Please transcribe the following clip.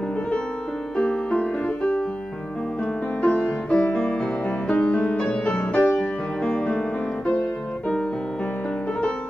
(no speech)